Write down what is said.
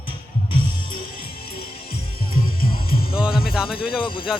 તો તમે સામે જોઈ શકો ગુજરાત.